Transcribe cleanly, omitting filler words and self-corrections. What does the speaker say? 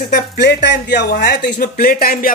सकते हैं play time दिया हुआ है, तो इसमें प्ले टाइम भी।